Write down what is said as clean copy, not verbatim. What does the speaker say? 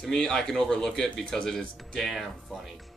To me, I can overlook it because it is damn funny.